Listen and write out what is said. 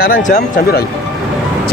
Sekarang jam berapa?